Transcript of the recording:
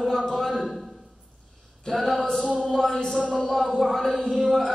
قال: كان رسول الله صلى الله عليه.